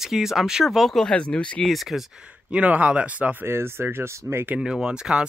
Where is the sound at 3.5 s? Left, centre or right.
Right.